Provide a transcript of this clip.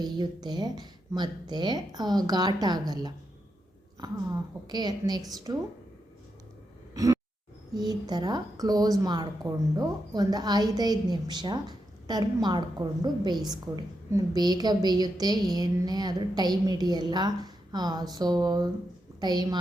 ಬೇಯುತ್ತೆ ಮತ್ತು ಘಾಟಾಗಲ್ಲ. Okay, next ಈ ಥರ ಕ್ಲೋಸ್ ಮಾಡಿಕೊಂಡು ಒಂದು 5-5 ನಿಮಿಷ ಟರ್ನ್ ಮಾಡಿಕೊಂಡು ಬೇಯಿಸ್ಕೊಳ್ಳಿ. ಬೇಗ ಬೇಯುತ್ತೆ, ಏನೇ ಆದರೂ ಟೈಮ್ ಹಿಡಿಯಲ್ಲ. So time.